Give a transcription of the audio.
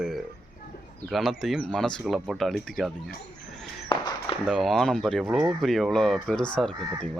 கணத்தையும் மனசுக்குள்ளே போட்டு அழுத்திக்காதீங்க. இந்த வானம் பாரு, எவ்வளோ பெரிய, எவ்வளோ பெருசாக இருக்குது பார்த்தீங்களா?